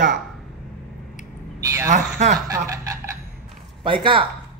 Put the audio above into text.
Iya. Pak Ika.